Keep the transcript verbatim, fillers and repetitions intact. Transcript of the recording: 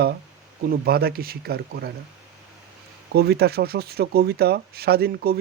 কোনো বাধাকে স্বীকার করে না। কবিতা সশস্ত্র, কবিতা স্বাধীন কবিতা।